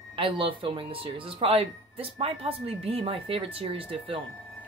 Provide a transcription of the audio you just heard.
I love filming this series. This might possibly be my favorite series to film.